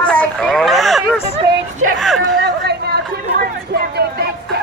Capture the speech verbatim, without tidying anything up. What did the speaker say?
All right, Facebook page, check it out right now. Tim Hortons Camp Day. Thanks to